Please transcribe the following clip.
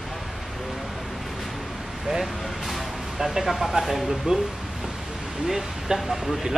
Oke, kita cek apakah ada yang gelembung. Ini sudah nggak perlu dilap.